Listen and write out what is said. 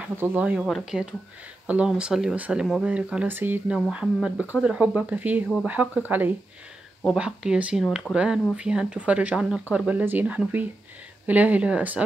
ورحمة الله وبركاته. اللهم صل وسلم وبارك على سيدنا محمد بقدر حبك فيه وبحقك عليه وبحق ياسين والقرآن، وفيها أن تفرج عنا الكرب الذي نحن فيه. إلهي لا أسأل.